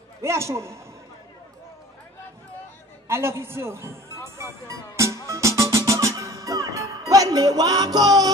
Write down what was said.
We are show me. I love you too. When me walk out.